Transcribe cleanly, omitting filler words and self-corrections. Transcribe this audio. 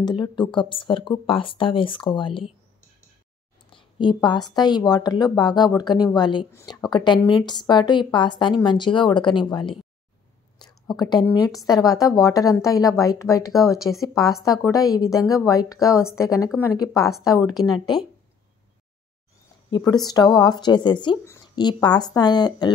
అందులో 2 కప్స్ వరకు పాస్తా వేసుకోవాలి. ఈ పాస్తా ఈ వాటర్లో బాగా ఉడకనివ్వాలి. ఒక 10 మినిట్స్ పాటు ఈ పాస్తాని మంచిగా ఉడకనివ్వాలి. ఒక 10 మినిట్స్ తర్వాత వాటర్ అంతా ఇలా వైట్ వైట్గా వచ్చేసి పాస్తా కూడా ఈ విధంగా వైట్గా వస్తే కనుక మనకి పాస్తా ఉడికినట్టే. ఇప్పుడు స్టవ్ ఆఫ్ చేసేసి ఈ పాస్తాలో